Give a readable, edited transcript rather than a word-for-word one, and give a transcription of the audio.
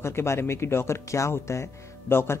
के बारे में कि डॉकर क्या होता है, डॉकर।